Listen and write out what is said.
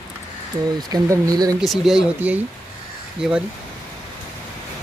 तो इसके अंदर नीले रंग की CDI होती है ये वाली।